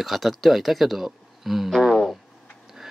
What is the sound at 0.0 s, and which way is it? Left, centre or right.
Speech, centre.